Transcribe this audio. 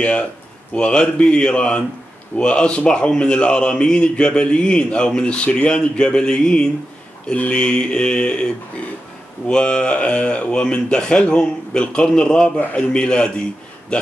وغرب إيران، وأصبحوا من الآراميين الجبليين أو من السريان الجبليين اللي ومن دخلهم بالقرن الرابع الميلادي.